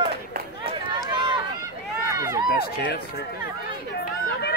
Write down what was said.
That was their best chance right there.